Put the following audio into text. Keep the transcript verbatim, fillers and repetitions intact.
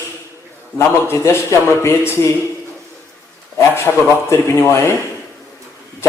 নামক যে দেশকে আমরা পেয়েছি এক সাগর রক্তের বিনিময়ে।